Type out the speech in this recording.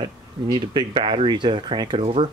You need a big battery to crank it over.